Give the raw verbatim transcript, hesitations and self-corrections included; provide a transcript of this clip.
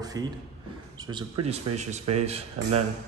Feet. So it's a pretty spacious space. And then